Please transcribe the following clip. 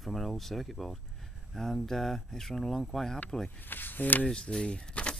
From an old circuit board, and it's run along quite happily. Here is the